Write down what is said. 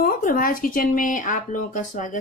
प्रभाज kitchen में आप लोगों का स्वागत।